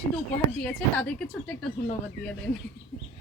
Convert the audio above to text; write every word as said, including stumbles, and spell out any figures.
উপহার দিয়েছে, তাদেরকে ছোট্ট একটা ধন্যবাদ দিয়ে দেন।